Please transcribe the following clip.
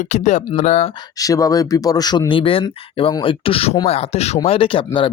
প্রেক্ষিতে আপনারা সেভাবে প্রিপারেশন নেবেন এবং একটু সময় হাতে সময় রেখে আপনারা।